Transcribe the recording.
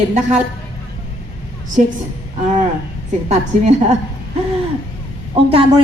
นะคะ เช็ค เสียงตัดใช่ไหมคะ องค์การบริ